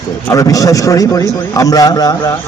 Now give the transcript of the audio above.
আমরা বিশ্বাস করি আমরা।